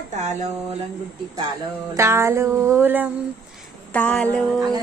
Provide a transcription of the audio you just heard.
താലോലം കുട്ടി താലോലം. താലോലം താലോലം.